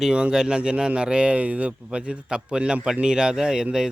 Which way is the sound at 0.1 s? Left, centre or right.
Centre.